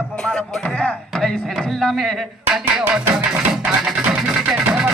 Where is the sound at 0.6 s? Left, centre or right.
Left.